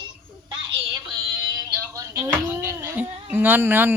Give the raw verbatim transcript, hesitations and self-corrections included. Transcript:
ตาเอเบิงเอาคนกันนะเบิ่งกันนะ งอนงอน